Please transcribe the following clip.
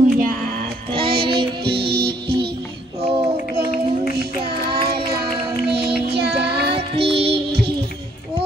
पूजा करती थी, वो गौशाला में जाती थी। वो।